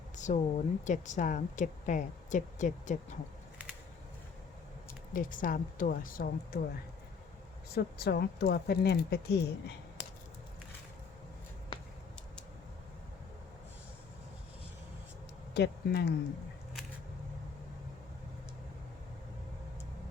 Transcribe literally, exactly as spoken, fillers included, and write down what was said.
ศูนย์เจ็ดสามเจ็ดแปดเจ็ดเจ็ดเจ็ดหก เลขสามตัวสองตัว สุดสองตัวเพิ่นเน้นไปที่ เจ็ดหนึ่ง